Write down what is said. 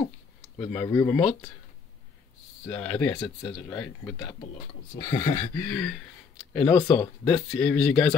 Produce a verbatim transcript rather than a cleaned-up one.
With my Wii remote. Uh, I think I said scissors, right? With the Apple logos. And also, this, if you guys